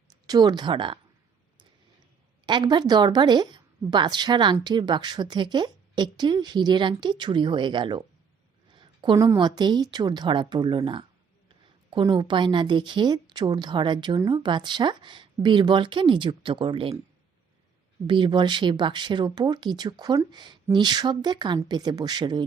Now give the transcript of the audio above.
চোর ধরা। একবার দরবারে বাদশার আংটির বাক্স থেকে একটি হীরের আংটি চুরি হয়ে গেল। কোনো মতেই চোর ধরা পড়ল না। কোনো উপায় না দেখে চোর ধরার জন্য বাদশাহ বীরবলকে নিযুক্ত করলেন। বীরবল সেই বাক্সের ওপর কিছুক্ষণ নিঃশব্দে কান পেতে বসে রইল।